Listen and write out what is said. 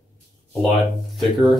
A lot thicker.